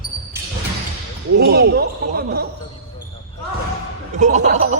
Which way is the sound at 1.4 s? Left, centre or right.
Right.